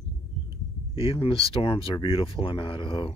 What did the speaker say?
Even the storms are beautiful in Idaho.